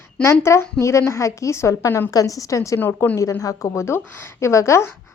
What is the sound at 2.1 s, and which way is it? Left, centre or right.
A woman's voice, left.